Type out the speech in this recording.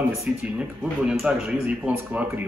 Светильник выполнен также из японского акрила.